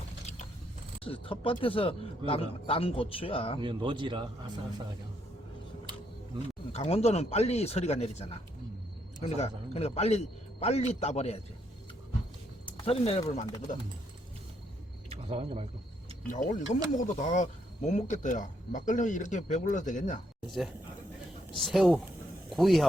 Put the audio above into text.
텃밭에서 딴 고추야. 이게 노지라 아삭아삭하죠. 강원도는 빨리 서리가 내리잖아. 그러니까 빨리 빨리 따버려야지. 서리 내려버리면 안 되거든. 아삭한 게 맛있어. 야, 오늘 이것만 먹어도 다 못 먹겠다, 야. 막걸리 이렇게 배불러서 되겠냐? 이제 새우 구이.